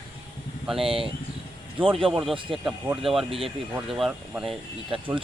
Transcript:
মানে জোর জবরদস্তি একটা ভোট দেওয়ার, বিজেপি ভোট দেওয়ার মানে এটা চলছে।